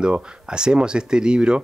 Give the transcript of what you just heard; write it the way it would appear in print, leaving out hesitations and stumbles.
Hacemos este libro.